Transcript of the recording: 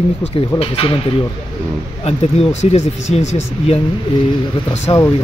Técnicos que dejó la gestión anterior han tenido serias deficiencias y han retrasado, digamos,